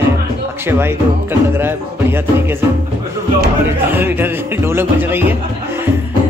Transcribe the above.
अक्षय भाई को उपटन लग रहा है बढ़िया तरीके से, और इधर इधर ढोलक बज रही है।